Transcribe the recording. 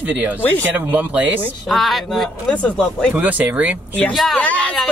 Videos. We get it in one place. We should do that. This is lovely. Can we go savory? Yes. Yeah.